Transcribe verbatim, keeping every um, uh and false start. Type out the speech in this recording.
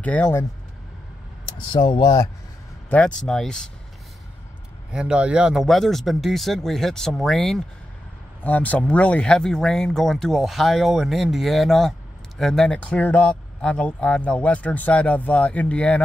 Gallon. So uh, that's nice. And uh, yeah, and the weather's been decent. We hit some rain, um, some really heavy rain going through Ohio and Indiana, and then it cleared up on the on the western side of uh, Indiana.